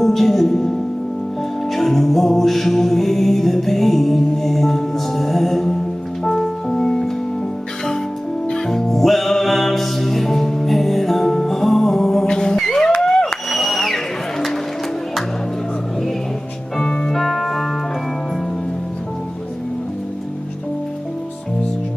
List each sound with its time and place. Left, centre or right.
0.0 s speech: centre
1.7 s music: centre
8.5 s music: centre
13.0 s a sound: centre
16.8 s organ: left
17.1 s music: centre